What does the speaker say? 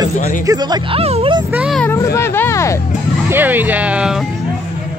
Because I'm like, oh, what is that? I'm gonna buy that. Here we go.